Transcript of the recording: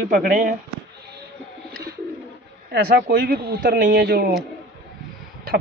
पकड़े हैं। ऐसा कोई भी कबूतर नहीं है जो।